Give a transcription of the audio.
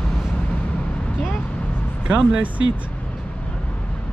Yeah. Come, let's sit.